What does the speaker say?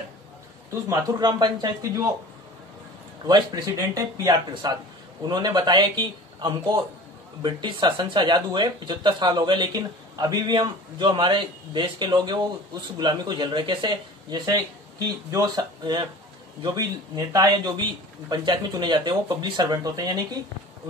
तो उस माथुर ग्राम पंचायत की जो वाइस प्रेसिडेंट है PR प्रसाद, उन्होंने बताया कि हमको ब्रिटिश शासन से आजाद हुए 75 साल हो गए, लेकिन अभी भी हम जो हमारे देश के लोग हैं वो उस गुलामी को झेल रहे हैं। कैसे? जैसे कि जो भी नेता या जो भी पंचायत में चुने जाते हैं वो पब्लिक सर्वेंट होते हैं, यानी कि।